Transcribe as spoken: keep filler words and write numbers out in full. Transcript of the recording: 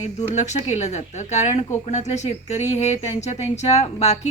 दुर्लक्ष केलं जातं, कारण कोकणातले शेतकरी हे त्यांच्या त्यांच्या बाकी.